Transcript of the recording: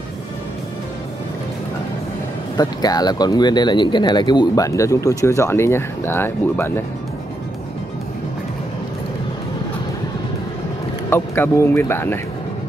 Tất cả là còn nguyên. Đây là những cái này là cái bụi bẩn cho chúng tôi chưa dọn đi nhá. Đấy, bụi bẩn đây. Ốc cabo nguyên bản này.